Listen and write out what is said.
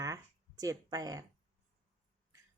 78